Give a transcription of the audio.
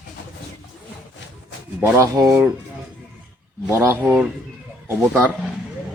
বরাহর অবতার।